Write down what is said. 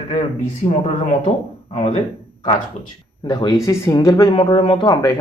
DC মোটরের মতো আমাদের কাজ করছে। দেখো, AC single phase মোটরের মতো আমরা এখানে।